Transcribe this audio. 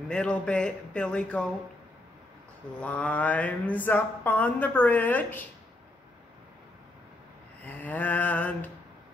Middle Billy Goat climbs up on the bridge and